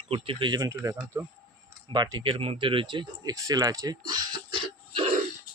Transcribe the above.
কুর্তি পেয়ে যাবেন, একটু দেখান তো। বাটিকের মধ্যে রয়েছে, এক্সেল আছে।